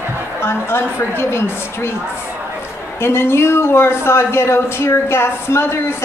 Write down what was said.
On unforgiving streets. In the new Warsaw Ghetto, tear gas smothers.